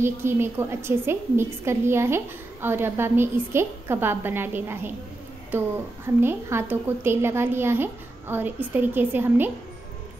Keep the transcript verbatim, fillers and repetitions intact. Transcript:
ये कीमे को अच्छे से मिक्स कर लिया है और अब हमें इसके कबाब बना लेना है। तो हमने हाथों को तेल लगा लिया है और इस तरीके से हमने।